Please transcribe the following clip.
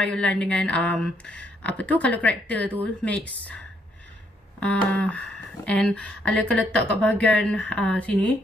Kryolan dengan apa tu, color corrector tu mix. And Alia akan letak kat bahagian sini.